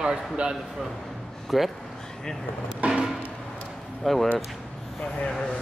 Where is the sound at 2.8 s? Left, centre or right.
Right.